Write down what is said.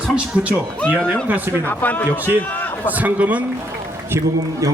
39초 이하 내용 같습니다. 역시 상금은 기부금.